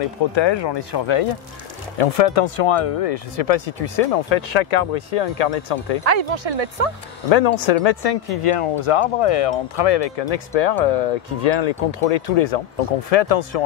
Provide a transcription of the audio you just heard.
Les protège, on les surveille et on fait attention à eux. Et je ne sais pas si tu sais, mais en fait, chaque arbre ici a un carnet de santé. Ah, ils vont chez le médecin? Ben non, c'est le médecin qui vient aux arbres et on travaille avec un expert qui vient les contrôler tous les ans. Donc on fait attention.